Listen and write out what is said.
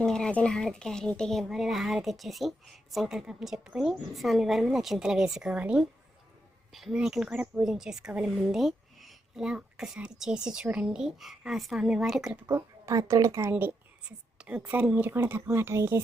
రాజన హారతి గ్యారంటీగా ఇవ్వాలి. ఇలా హారతి ఇచ్చేసి సంకల్పం చెప్పుకొని స్వామివారి ముందు అక్షింతలు వేసుకోవాలి. వినాయకుని కూడా పూజ చేసుకోవాలి ముందే. ఇలా ఒక్కసారి చేసి చూడండి, ఆ స్వామివారి కృపకు పాత్రులు కాండి. ఒకసారి మీరు కూడా తప్పకుండా ట్రై చేసి.